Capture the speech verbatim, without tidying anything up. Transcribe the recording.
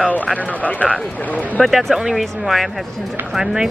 I don't know about that. But that's the only reason why I'm hesitant to climb the